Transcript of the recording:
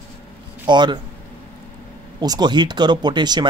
और उसको हीट करो पोटेशियम।